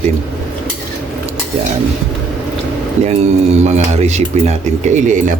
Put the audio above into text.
Yan. Yung mga recipe natin, Kaili, ay.